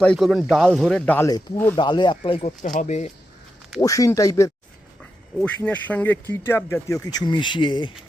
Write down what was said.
Apply করবেন ডাল ধরে, ডালে, পুরো ডালে অ্যাপ্লাই করতে হবে। ওশিন টাইপের, ওশিনের সঙ্গে কিট্যাপ জাতীয় কিছু মিশিয়ে।